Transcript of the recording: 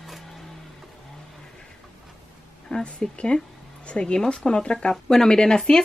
Así que seguimos con otra capa. Bueno, miren, así.